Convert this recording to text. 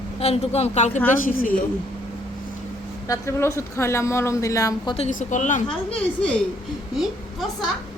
একটু কম, কালকে বেশি ছিল। রাত্রেবেলা ওষুধ খাওয়ালাম, মলম দিলাম, কত কিছু করলাম। খাজলি হয়েছে পচা।